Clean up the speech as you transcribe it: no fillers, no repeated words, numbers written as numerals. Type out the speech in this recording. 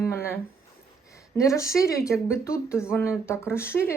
Мене не розширюють, якби тут, то вони так розширюють.